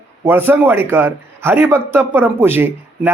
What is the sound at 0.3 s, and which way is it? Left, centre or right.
Speech, centre.